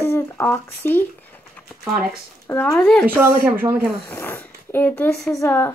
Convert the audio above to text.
This is Oxy. Onix. Onix. Show on the camera. Show on the camera. This is a.